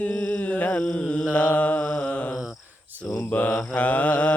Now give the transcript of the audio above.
ইল্লাল্লাহ, সুবহানাল্লাহ।